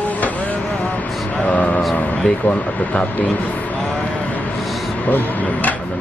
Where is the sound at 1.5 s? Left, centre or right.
Left.